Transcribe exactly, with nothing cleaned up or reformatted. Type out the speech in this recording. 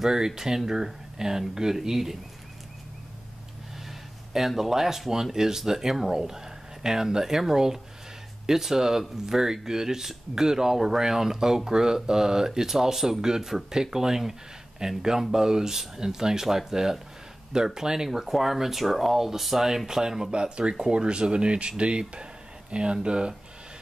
Very tender and good eating. And the last one is the Emerald. And the Emerald, it's a very good, it's good all around okra. Uh, it's also good for pickling and gumbos and things like that. Their planting requirements are all the same. Plant them about three quarters of an inch deep. And uh,